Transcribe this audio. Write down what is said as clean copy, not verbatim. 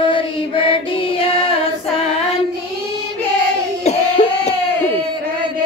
बढ़िया सानी।